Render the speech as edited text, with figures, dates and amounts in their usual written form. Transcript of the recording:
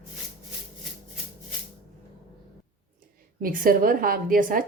मिक्सरवर हा अगदी असा